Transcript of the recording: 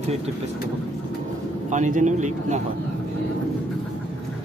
Tape পেঁচাতে হবে, পানি যেন লিক না হয়।